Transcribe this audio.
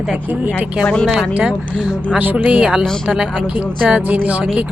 দেখেন এটা কেমন না একটা আসলেই আল্লাহ তাআলা এক একটা জিনিস এক এক।